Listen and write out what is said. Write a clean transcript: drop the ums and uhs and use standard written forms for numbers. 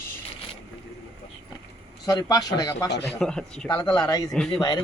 Sorry 500 টাকা, 500 টাকা। তাহলে তাহলে হারাই গেছি, ওই যে বাইরে।